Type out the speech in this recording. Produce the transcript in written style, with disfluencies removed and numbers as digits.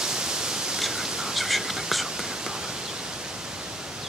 Přiveď nás všechny k sobě, Pane.